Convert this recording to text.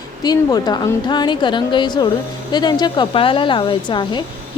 तीन बोटं, अंगठा आणि करंगळी सोडून ते त्यांच्या कपाळाला लावायचं आहे.